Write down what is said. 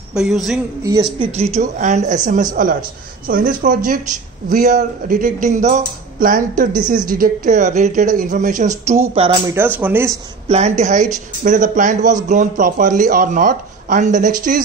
By using ESP32 and SMS alerts. So in this project we are detecting the plant disease detector related information two parameters. One is plant height, whether the plant was grown properly or not, and the next is